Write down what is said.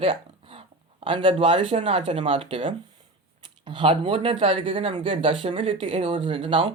ಅಂದರೆ ದ್ವಾದಶಿಯನ್ನು ಆಚರಣೆ ಮಾಡ್ತೇವೆ. 13ನೇ ತಾರೀಕಿಗೆ ನಮಗೆ ದಶಮಿ ತಿಥಿ ಇರುವುದರಿಂದ ನಾವು.